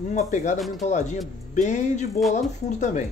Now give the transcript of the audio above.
Uma pegada mentoladinha bem de boa lá no fundo também.